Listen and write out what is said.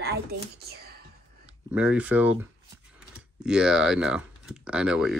I think. Merryfield. Yeah, I know. I know what you're